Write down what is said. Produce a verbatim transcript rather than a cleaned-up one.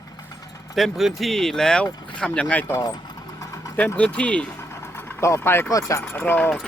เต็มพื้นที่แล้วทำยังไงต่อ เต็มพื้นที่ ต่อไปก็จะรอ